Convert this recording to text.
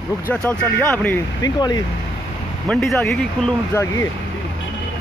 रुक जा, चल चल, या अपनी पिंक वाली मंडी जागी कि कुल्लू जागी?